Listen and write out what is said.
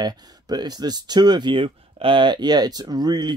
But if there's two of you, yeah, it's really